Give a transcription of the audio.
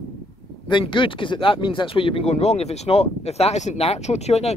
then good, because that means that's where you've been going wrong. If it's not, if that isn't natural to you right now, it